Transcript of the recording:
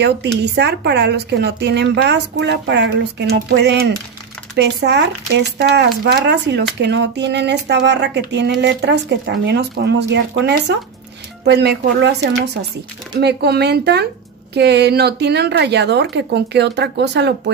A utilizar para los que no tienen báscula, para los que no pueden pesar estas barras y los que no tienen esta barra que tiene letras, que también nos podemos guiar con eso, pues mejor lo hacemos así. Me comentan que no tienen rallador, que con qué otra cosa lo pueden.